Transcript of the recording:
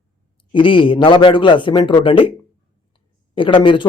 ఇది 40 అడుగుల cement road అండి. ఇక్కడ మీరు.